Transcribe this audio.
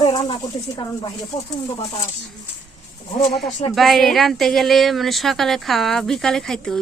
রান্না করতেছি কারণ বাইরে প্রচন্ড বাতাস, ঘরে বাতাস লাগতেছে। বাইরে রাঁধতে গেলে মানে সকালে খাওয়া বিকালে খাইতে।